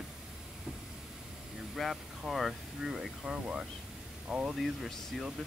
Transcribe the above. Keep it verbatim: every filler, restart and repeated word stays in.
Your wrapped car through a car wash. All of these were sealed before.